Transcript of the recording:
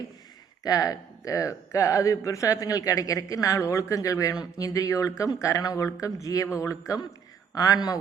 அது புருஷார்த்தங்கள் கிடைக்கிறதுக்கு 4 ஒழுக்கங்கள் வேணும். இந்திரிய ஒழுக்கம், கரண ஒழுக்கம், ஜீவ ஒழுக்கம், ஆன்ம.